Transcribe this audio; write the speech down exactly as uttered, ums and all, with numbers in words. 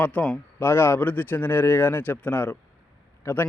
మొత్తం బాగా అభివృద్ధి చెందిన ఏరియాగానే చెప్తున్నారు. గతం.